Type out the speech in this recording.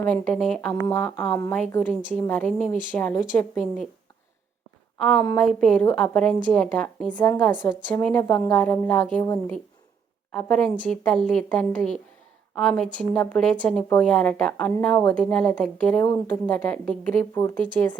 వెంటనే అమ్మ ఆ అమ్మాయి గురించి మరిన్ని విషయాలు చెప్పింది. ఆ అమ్మాయి పేరు అపరంజి అట. నిజంగా స్వచ్ఛమైన బంగారంలాగే ఉంది. అపరంజి తల్లి తండ్రి ఆమె చిన్నప్పుడే చనిపోయారట. అన్న వదినల దగ్గరే ఉంటుందట. డిగ్రీ పూర్తి చేసి.